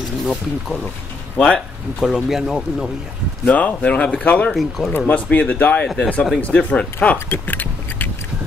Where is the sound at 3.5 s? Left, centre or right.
Centre.